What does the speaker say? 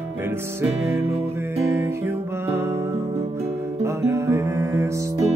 El celo de Jehová hará esto.